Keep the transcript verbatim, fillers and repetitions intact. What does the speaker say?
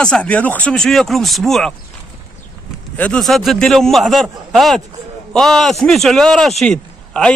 صاحبي هادو خصهم شوية ياكلوا السبوعه، هادو تدي لهم محضر. هات آه سميتو على رشيد.